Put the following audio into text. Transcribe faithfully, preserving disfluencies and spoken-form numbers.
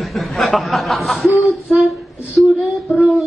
Zutzat zure.